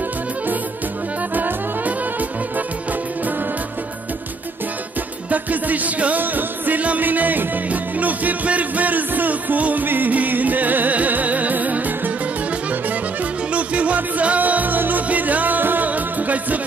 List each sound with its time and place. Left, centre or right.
1.3 s music: right
5.3 s music: right
13.5 s music: right